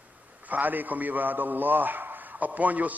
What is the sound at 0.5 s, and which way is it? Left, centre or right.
A man's voice, right.